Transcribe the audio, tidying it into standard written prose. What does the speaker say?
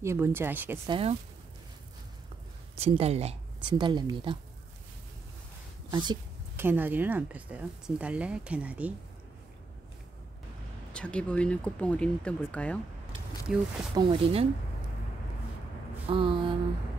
얘 뭔지 아시겠어요? 진달래입니다. 아직 개나리는 안 폈어요. 진달래, 개나리. 저기 보이는 꽃봉오리는 또 뭘까요? 이 꽃봉오리는